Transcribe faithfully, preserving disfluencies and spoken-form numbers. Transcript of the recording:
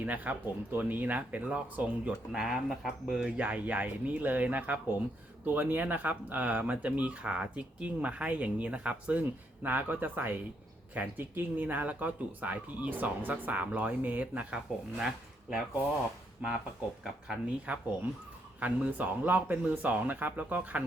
นะครับผมตัวนี้นะเป็นรอกทรงหยดน้ำนะครับ เบอร์ใหญ่ๆนี่เลยนะครับผมตัวนี้นะครับเอ่อมันจะมีขา jigging มาให้อย่างนี้นะครับ ซึ่งน้าก็จะใส่แขน jigging นี้นะ แล้วก็จุสาย พี อี สอง สัก สามร้อย เมตรนะครับผมนะแล้วก็มาประกบกับคันนี้ครับผมคันมือ สอง รอกเป็นมือ สอง นะครับ แล้วก็คัน